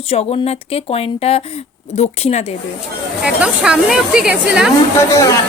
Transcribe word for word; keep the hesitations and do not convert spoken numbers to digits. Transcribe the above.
জগন্নাথকে কয়েনটা দক্ষিণা দেবে। একদম সামনে অব্দি গেছিলাম।